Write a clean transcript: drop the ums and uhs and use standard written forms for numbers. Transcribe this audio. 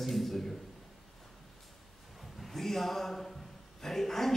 Sehnsucht. We are very anxious.